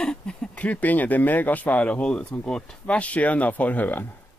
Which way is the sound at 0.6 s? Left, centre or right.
Left.